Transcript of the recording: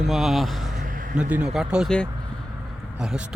માં નદીનો કાંઠો છે. આ રસ્તો.